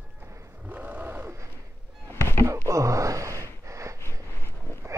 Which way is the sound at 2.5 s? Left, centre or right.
Right.